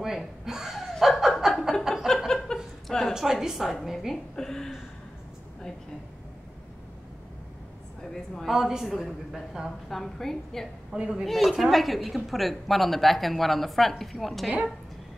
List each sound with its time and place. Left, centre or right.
0.0 s chuckle: centre
2.0 s a sound: centre
3.8 s a woman's voice: centre
4.1 s a woman's voice: centre
8.5 s speech: centre
9.8 s a woman's voice: centre
10.9 s a woman's voice: centre
11.2 s speech: centre